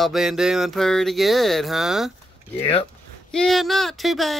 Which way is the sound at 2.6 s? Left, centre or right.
Left.